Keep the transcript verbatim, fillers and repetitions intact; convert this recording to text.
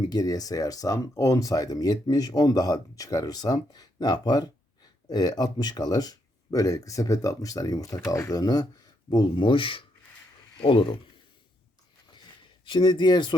Geriye sayarsam on saydım yetmiş, on daha çıkarırsam ne yapar? E, altmış kalır. Böylelikle sepette altmış tane yumurta kaldığını bulmuş olurum. Şimdi diğer soru.